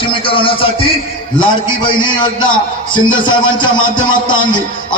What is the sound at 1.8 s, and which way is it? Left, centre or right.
A man's voice, centre.